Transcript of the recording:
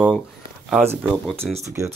As the bell buttons to get.